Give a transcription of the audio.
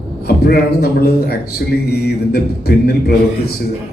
അപ്പോഴാണ് നമ്മൾ ആക്ച്വലി ഈ ഇതിന്റെ പിന്നിൽ പ്രവർത്തിച്ച്.